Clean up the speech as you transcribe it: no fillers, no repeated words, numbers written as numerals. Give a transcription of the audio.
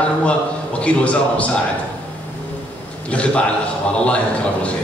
هو وكيل وزارة مساعد لقطاع الأخبار، الله يذكره بالخير.